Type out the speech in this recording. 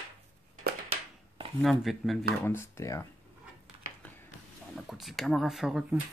Und dann widmen wir uns der. Mal kurz die Kamera verrücken.